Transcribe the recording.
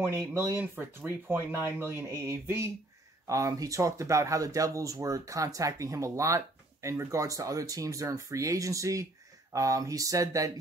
$8 million for $3.9 million AAV. He talked about how the Devils were contacting him a lot in regards to other teams during free agency. He said that